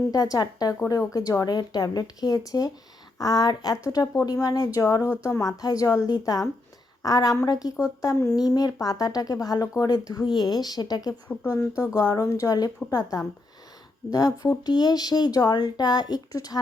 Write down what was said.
3টা 4টা করে ওকে জ্বরের ট্যাবলেট খেয়েছে। আর এতটা পরিমাণে জ্বর হতো, মাথায় জল দিতাম। আর আমরা কি করতাম, নিমের পাতাটাকে ভালো করে ধুয়ে সেটাকে ফুটন্ত গরম জলে ফুটাতাম। ফুটিয়ে সেই জলটা একটু।